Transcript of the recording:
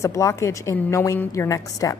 A blockage in knowing your next step.